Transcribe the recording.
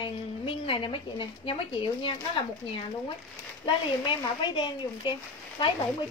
Minh này nè mấy chị nè, nha mấy chị nha, nó là một nhà luôn ấy. Lên liền em mã váy đen dùng cho em. Váy 70.